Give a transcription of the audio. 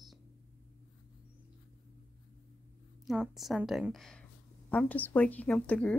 Not sending. I'm just waking up the group.